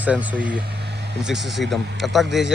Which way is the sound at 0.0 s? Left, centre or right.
Centre.